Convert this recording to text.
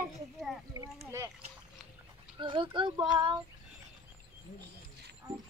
લે.